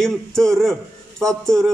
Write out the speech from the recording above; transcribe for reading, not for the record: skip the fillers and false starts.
Тыры, тӑваттӑ.